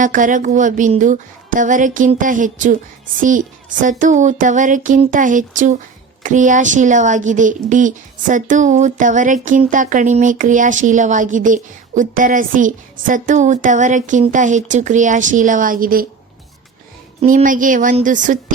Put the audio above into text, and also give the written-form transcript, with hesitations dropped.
ಕರಗುವ ಬಿಂದು ತವರಕ್ಕಿಂತ ಹೆಚ್ಚು. ಸಿ. ಸತುವು ತವರಕ್ಕಿಂತ ಹೆಚ್ಚು ಕ್ರಿಯಾಶೀಲವಾಗಿದೆ. ಡಿ. ಸತುವು ತವರಕ್ಕಿಂತ ಕಡಿಮೆ ಕ್ರಿಯಾಶೀಲವಾಗಿದೆ. ಉತ್ತರ ಸಿ. ಸತುವು ತವರಕ್ಕಿಂತ ಹೆಚ್ಚು ಕ್ರಿಯಾಶೀಲವಾಗಿದೆ. ನಿಮಗೆ ಒಂದು ಸುತ್ತಿ.